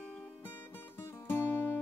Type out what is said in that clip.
(no speech)